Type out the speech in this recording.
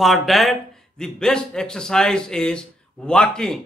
For that, the best exercise is walking.